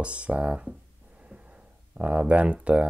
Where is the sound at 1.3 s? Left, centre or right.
Right.